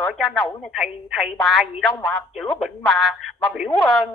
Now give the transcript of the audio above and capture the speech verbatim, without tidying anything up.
Rồi cha nội này thầy thầy bà gì đâu mà chữa bệnh mà mà biểu.